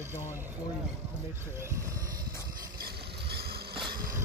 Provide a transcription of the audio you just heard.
Going before you commit to it.